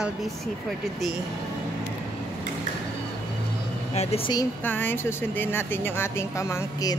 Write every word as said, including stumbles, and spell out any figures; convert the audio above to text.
L B C for today. At the same time, susundin natin yung ating pamangkin.